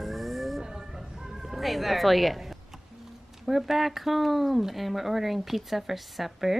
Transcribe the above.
Hey there. That's all you get. We're back home and we're ordering pizza for supper.